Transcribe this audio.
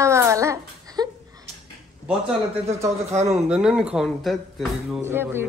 आमा होला। बच्चाहरूलाई त्यत्रो चाउचाउ खानु हुँदैन नि, खुवाउनु त धेरै लोभ।